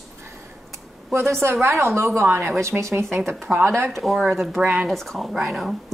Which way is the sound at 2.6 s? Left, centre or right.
Right.